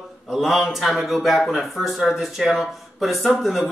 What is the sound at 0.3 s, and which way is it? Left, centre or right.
A man's voice, centre.